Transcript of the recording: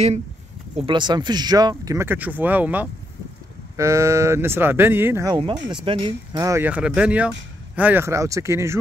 وبلاصه مفجه كما كتشوفوا. ها هما الناس راه بانيين، ها هما الناس بانيين، ها هي أخرى بانيه، ها هي أخرى عاوتاني كاينين.